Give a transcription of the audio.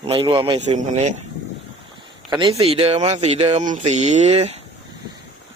ไม่รั่วไม่ซึมคันนี้ คันนี้สีเดิมฮะสีเดิมสี